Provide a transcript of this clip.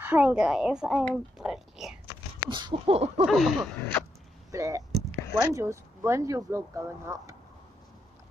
Hi guys, I'm back. Bleh. When's your vlog going up?